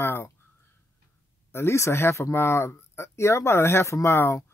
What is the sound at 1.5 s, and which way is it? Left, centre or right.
Speech, left.